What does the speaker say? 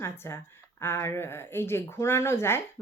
আচ্ছা, আর এই যে ঘোরানো যায়।